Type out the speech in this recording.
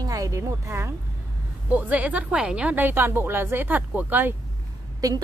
Ngày đến 1 tháng. Bộ rễ rất khỏe nhá. Đây toàn bộ là rễ thật của cây. Tính.